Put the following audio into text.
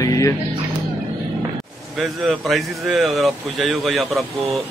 ये guys prices है, अगर आपको चाहिए होगा यहाँ पर आपको।